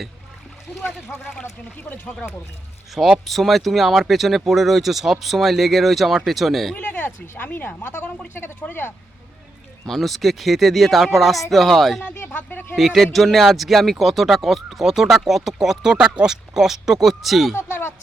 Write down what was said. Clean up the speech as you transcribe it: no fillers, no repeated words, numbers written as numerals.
শুধু আছে ঝগড়া করার জন্য, কি করে ঝগড়া করবো? সব সময় তুমি আমার পেছনে পড়ে রয়েছো, সব সময় লেগে রয়েছো আমার পেছনে। তুই লেগে আছিস, আমি না। মাথা গরম করিস না কেন, সরে যা। মানুষকে খেতে দিয়ে তারপর আসতে হয়। না দিয়ে ভাত বেড়ে খেয়ে পেটের জন্য আজকে আমি কতটা কতটা কত কতটা কষ্ট করছি। তোতলার বাচ্চা।